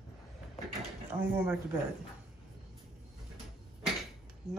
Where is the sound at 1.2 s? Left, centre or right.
Centre.